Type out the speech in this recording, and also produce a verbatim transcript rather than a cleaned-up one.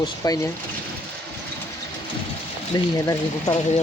পাই না। দেখি হেনার কি খুব তাড়াতাড়ি।